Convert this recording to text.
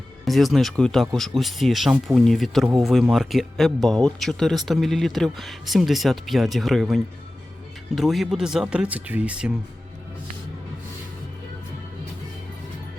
Зі знижкою також усі шампуні від торгової марки About 400 мл 75 гривень. Другий буде за 38.